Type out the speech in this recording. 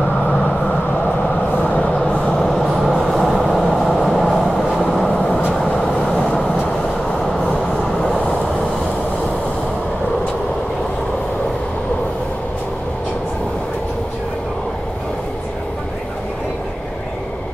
(no speech)